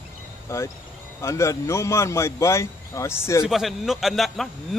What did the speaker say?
Right? And that no man might buy or sell. See, I said no, and that not no.